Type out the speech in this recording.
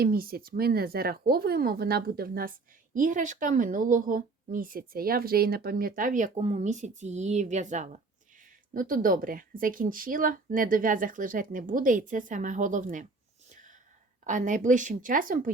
Місяць ми не зараховуємо, вона буде в нас іграшка минулого місяця. Я вже і не пам'ятаю, в якому місяці її в'язала. Ну, то добре, закінчила, в недов'язах лежать не буде, і це саме головне. А найближчим часом.